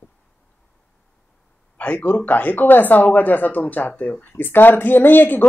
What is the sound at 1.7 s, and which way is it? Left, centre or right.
Speech, left.